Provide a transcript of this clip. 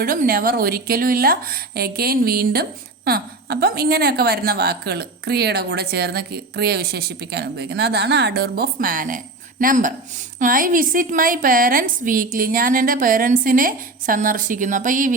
Never ഒരിക്കലും ഇല്ല, again വീണ്ടും. അപ്പം ഇങ്ങനെയൊക്കെ വരുന്ന വാക്കുകൾ ക്രിയയുടെ കൂടെ ചേർന്ന് ക്രിയ വിശേഷിപ്പിക്കാൻ ഉപയോഗിക്കുന്നത്, അതാണ് adverb of manner. Number. I visit my parents weekly. ഞാൻ എന്റെ പേരൻസിനെ സന്ദർശിക്കുന്നു. അപ്പോൾ ഈ